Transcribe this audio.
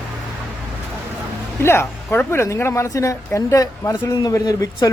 ഇല്ല, കുഴപ്പമില്ല. നിങ്ങളുടെ മനസ്സിന് എന്റെ മനസ്സിൽ നിന്ന് വരുന്നൊരു ബിഗ്.